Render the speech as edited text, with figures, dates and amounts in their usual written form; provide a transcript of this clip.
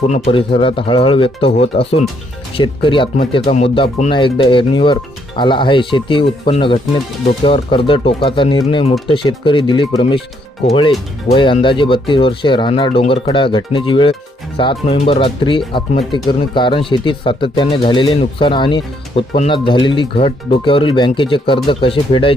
पूर्ण परिसरात हळहळ व्यक्त होत असून शेतकरी आत्महत्येचा मुद्दा पुन्हा एकदा ऐरणीवर आला आहे. शेती उत्पन्न घटनेत डोक्यावर कर्ज, टोकाचा निर्णय. मृत शेतकरी दिलीप रमेश कोहळे, वय अंदाजे 32 वर्षे, राहणार डोंगरखडा. घटनेची वेळ 7 नोव्हेंबर रात्री. आत्महत्या करणे कारण शेतीत सातत्याने झालेले नुकसान आणि उत्पन्नात झालेली घट, डोक्यावरील बँकेचे कर्ज कसे फेडायचे.